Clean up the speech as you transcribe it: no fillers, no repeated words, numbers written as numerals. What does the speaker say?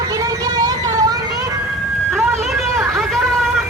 विनंती आहे, सर्वांनी ट्रॉली हजर.